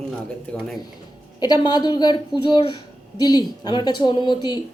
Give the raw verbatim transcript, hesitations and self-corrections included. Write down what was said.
আগের থেকে অনেক ভালো। এটা মা দুর্গার পুজোর দিলি আমার কাছে অনুমতি।